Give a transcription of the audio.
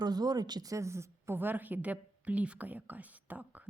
Прозорий, чи це поверх іде плівка якась. Так.